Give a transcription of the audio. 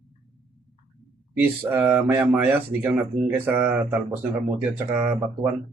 Fish maya-maya, sinigang natin guys sa talbos ng kamote at saka batuan.